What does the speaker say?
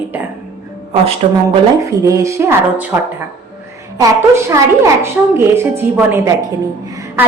এটা অষ্টমঙ্গলায় ফিরে এসে আরো 6টা। এত শাড়ি একসঙ্গে এসে জীবনে দেখেনি। আর